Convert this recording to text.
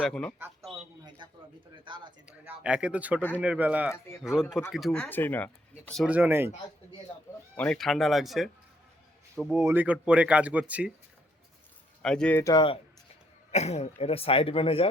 এখনো। একে তো ছোট দিনের বেলা, রোদ ফোদ কিছু উঠছেই না, সূর্য নেই, অনেক ঠান্ডা লাগছে, তবুও অলিকোট পরে কাজ করছি। আর যে এটা এটা সাইড ম্যানেজার।